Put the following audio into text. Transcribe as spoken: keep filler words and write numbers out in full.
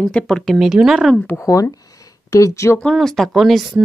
Porque me dio un arrempujón que yo con los tacones.